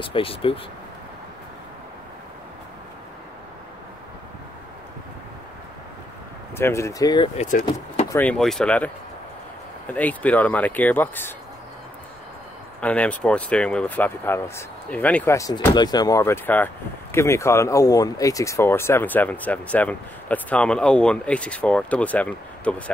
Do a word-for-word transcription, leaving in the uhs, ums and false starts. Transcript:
Spacious boot. In terms of the interior, it's a cream oyster leather, an eight-speed automatic gearbox, and an M Sport steering wheel with flappy paddles. If you have any questions, you'd like to know more about the car, give me a call on oh one eight six four seven seven seven seven. That's Tom on oh one eight six four seven seven seven seven.